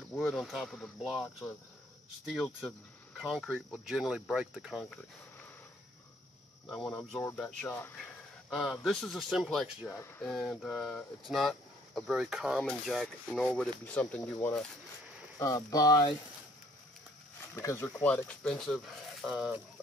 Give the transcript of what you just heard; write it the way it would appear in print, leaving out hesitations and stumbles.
Wood on top of the block, so steel to concrete will generally break the concrete. I want to absorb that shock. This is a Simplex jack, and it's not a very common jack, nor would it be something you want to buy because they're quite expensive.